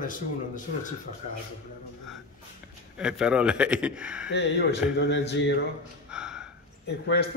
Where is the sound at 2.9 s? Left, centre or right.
Centre.